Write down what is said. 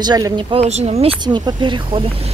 Лежали в неположенном месте, не по переходу.